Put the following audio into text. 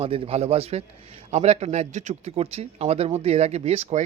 আমাদের ভালোবাসবেন। আমরা একটা ন্যায্য চুক্তি করছি। আমাদের মধ্যে এর আগে বেশ কয়েক।